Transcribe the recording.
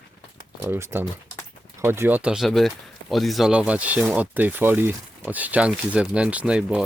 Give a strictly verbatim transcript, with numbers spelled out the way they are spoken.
To już tam chodzi o to, żeby odizolować się od tej folii, od ścianki zewnętrznej, bo